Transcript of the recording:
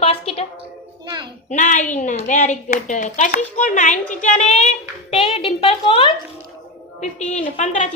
Basket? 9। 9, very good. Kashish कोल 9 चीजां ने ते डिंपल कोल 15।